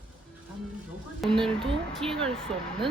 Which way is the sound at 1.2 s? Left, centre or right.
Centre.